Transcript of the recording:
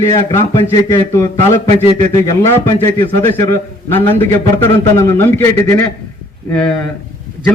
ಗ್ರಾಮ ಪಂಚಾಯತಿ ಆಯ್ತು, ತಾಲೂಕ್ ಪಂಚಾಯತಿ ಆಯ್ತು, ಎಲ್ಲಾ ಪಂಚಾಯತಿ ಸದಸ್ಯರು ನನ್ನೊಂದಿಗೆ ಬರ್ತಾರಂತ ನನ್ನ ನಂಬಿಕೆ ಇಟ್ಟಿದ್ದೇನೆ. ಜಿಲ್ಲಾ.